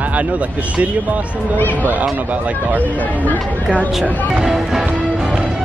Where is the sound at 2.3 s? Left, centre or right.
Right.